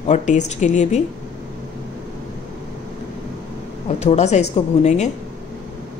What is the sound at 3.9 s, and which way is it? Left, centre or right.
Speech, left.